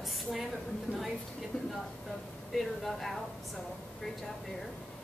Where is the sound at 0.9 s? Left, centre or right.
Right.